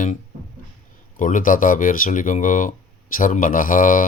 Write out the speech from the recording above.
கொள்ளு தாத்தா பேர் சொல்லிக்கோங்க. சர்மனஹா.